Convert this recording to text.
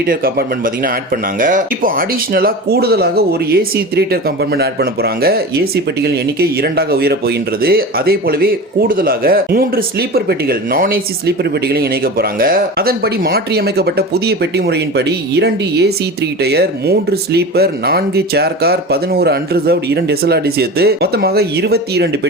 Tyre compartment பாத்தீங்கன்னா add பண்ணாங்க. இப்போ அடிஷனலா கூடுதலாக ஒரு AC 3 tier compartment add பண்ண போறாங்க. ஏசி பெட்டிகள் எண்ணிக்கை இரண்டாக உயர போகின்றது. அதே போலவே கூடுதலாக மூன்று ஸ்லீப்பர் பெட்டிகள், நான் ஏசி ஸ்லீப்பர் பெட்டிகளையும் இணைக்க போறாங்க. அதன்படி மாற்றியமைக்கப்பட்ட புதிய பெட்டி முறையின்படி 2 AC 3 tier, 3 sleeper, 4 சேர் கார், 11 அன்ரிசர்வ்ட், 2 SLRD சேர்த்து மொத்தமாக 22.